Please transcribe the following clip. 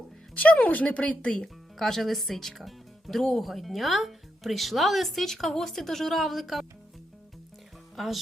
Чому ж не прийти? Каже лисичка. Другого дня прийшла лисичка в гості до журавлика. А